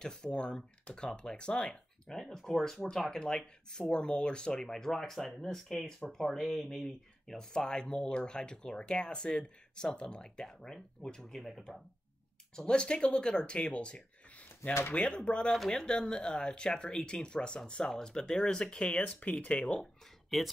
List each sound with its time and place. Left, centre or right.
0.0 s speech: centre
12.5 s speech: centre
15.8 s speech: centre
20.3 s speech: centre